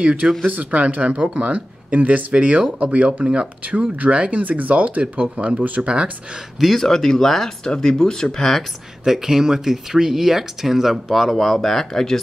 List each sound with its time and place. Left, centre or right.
0.0 s speech: right
6.6 s speech: centre
9.0 s speech: centre